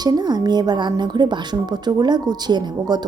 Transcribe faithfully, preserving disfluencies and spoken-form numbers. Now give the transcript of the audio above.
না আমি এবার রান্নাঘরে বাসনপত্রগুলো গুছিয়ে নেব। গত।